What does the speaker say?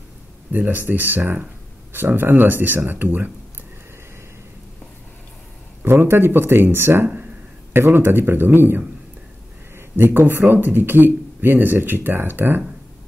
Della stessa, hanno la stessa natura. Volontà di potenza e volontà di predominio. Nei confronti di chi viene esercitata,